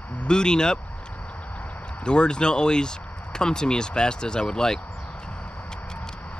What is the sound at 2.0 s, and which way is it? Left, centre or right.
Speech, left.